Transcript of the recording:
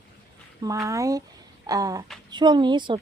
ไม้ ช่วงนี้สด